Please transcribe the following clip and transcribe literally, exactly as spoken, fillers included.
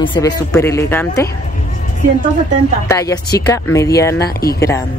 Se ve súper elegante. ciento setenta. Tallas chica, mediana y grande.